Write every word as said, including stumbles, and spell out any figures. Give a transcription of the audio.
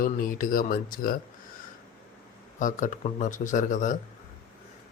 నీట్గా మంచిగా బాగా కట్టుకుంటున్నారు, చూసారు కదా.